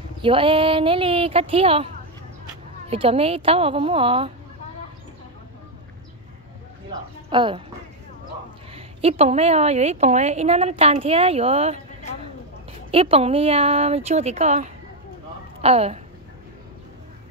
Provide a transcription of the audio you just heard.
Yo em nè li cắt thi không? Yo cho mấy tao ở mua. Ít bằng mấy ờ, yo ít bằng ít năm tan thế yo. Ít bằng mấy chua thì có.